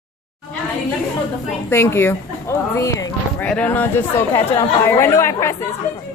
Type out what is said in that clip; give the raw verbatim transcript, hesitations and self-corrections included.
Thank you. ODing right I don't know, just so catch it on fire. When do I press it?